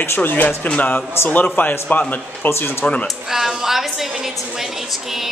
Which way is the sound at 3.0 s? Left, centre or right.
Centre.